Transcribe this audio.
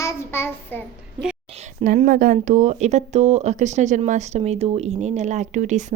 ನನ್ನ ಮಗ ಅಂತೂ ಇವತ್ತು ಕೃಷ್ಣ ಜನ್ಮಾಷ್ಟಮಿದು ಏನೇನೆಲ್ಲ ಆ್ಯಕ್ಟಿವಿಟೀಸ್ನ.